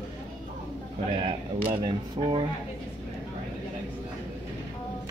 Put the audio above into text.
Put it at 11.4.